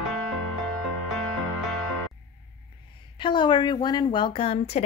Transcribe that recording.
Hello everyone and welcome. Today